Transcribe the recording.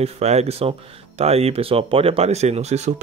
Ferguson. Tá aí, pessoal, pode aparecer, não se surpreenda.